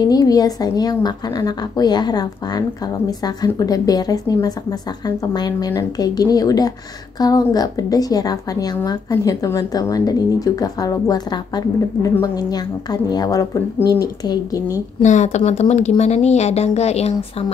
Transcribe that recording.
Ini biasanya yang makan anak aku ya, Rafan. Kalau misalkan udah beres nih masak-masakan atau main-mainan kayak gini ya udah, kalau nggak pedes ya Rafan yang makan ya teman-teman. Dan ini juga kalau buat Rafan bener-bener mengenyangkan ya, walaupun mini kayak gini. Nah teman-teman gimana nih, ada nggak yang sama